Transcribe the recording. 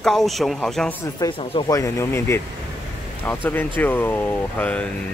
高雄好像是非常受欢迎的牛肉面店，然后这边就有很。